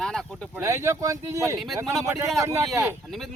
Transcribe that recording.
ના ના, ખોટું પડે. લઈ જાઓ કોંતીજી. પણ નિમિત્ત મને પડી જાય કરી નાખી. નિમિત્ત.